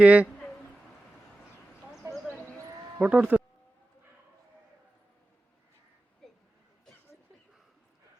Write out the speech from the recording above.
Photo എടുത്തു.